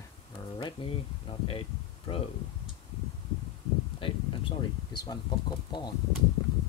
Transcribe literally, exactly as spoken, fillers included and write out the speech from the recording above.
Redmi Note eight Pro. Hey, I'm sorry, this one Pocophone.